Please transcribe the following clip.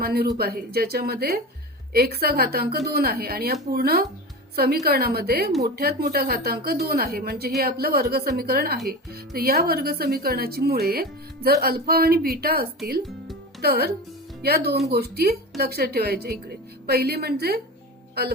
सामान्य रूप आहे, ज्याच्यामध्ये एक्सचा घातांक 2 आहे आणि या पूर्ण समीकरणामध्ये मोठ्यात मोठा घातांक 2 आहे, म्हणजे हे आपलं वर्ग समीकरण आहे. तर या वर्ग समीकरणाची मुळे जर अल्फा आणि बीटा असतील तर या दोन गोष्टी लक्षात ठेवायच्या इकडे. पहिली म्हणजे.